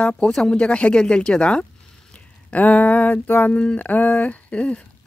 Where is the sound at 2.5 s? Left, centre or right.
Left.